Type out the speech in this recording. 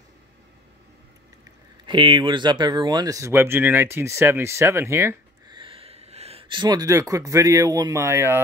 Hey, what is up, everyone? This is WebJunior 1977 here. Just wanted to do a quick video on my